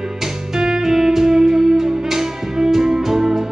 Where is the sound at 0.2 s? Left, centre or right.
Centre.